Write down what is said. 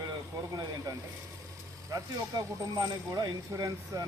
కోరుకునేది ఏంటంటే ప్రతి ఒక్క కుటుంబానికి కూడా ఇన్సూరెన్స్.